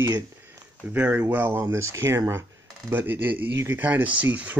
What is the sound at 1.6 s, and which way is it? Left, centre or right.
Speech, right.